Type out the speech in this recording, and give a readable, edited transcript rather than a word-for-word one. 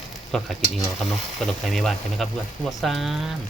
ทอดไข่กินเองแล้วครับเนาะก็ต้องใช้แม่บ้านใช่ไหมครับเพื่อนว่าซาน